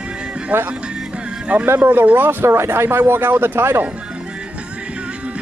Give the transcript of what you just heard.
A member of the roster right now. He might walk out with the title.